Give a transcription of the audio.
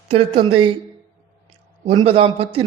திருத்தந்தை 9ஆம் பத்தி.